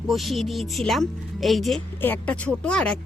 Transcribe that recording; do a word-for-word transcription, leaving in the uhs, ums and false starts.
বসিয়ে দিয়েছিলাম। এই যে একটা ছোট আর একটা।